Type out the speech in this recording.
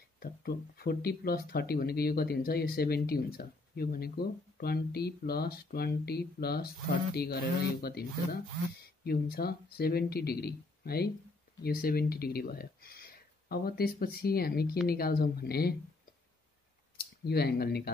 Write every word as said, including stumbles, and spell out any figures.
त forty plus thirty भनेको यो कति हुन्छ? यो सेभेन्टी हुन्छ। यो भनेको twenty plus twenty plus thirty गरेर यो कति हुन्छ त? यो हुन्छ सेभेन्टी डिग्री है। यो सेभेन्टी डिग्री भयो। अब त्यसपछि हामी के निकाल्छौँ भने यो एङ्गल निकाल्छौँ।